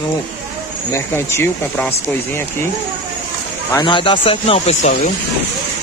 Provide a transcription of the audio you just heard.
No mercantil, comprar umas coisinhas aqui. Mas não vai dar certo não, pessoal, viu?